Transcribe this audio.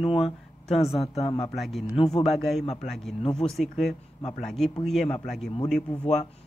Nou an, tanzantan m ap lage nouvo bagay, m ap lage nouvo sekrè, m ap lage priyè, m ap lage mo de pouvwa.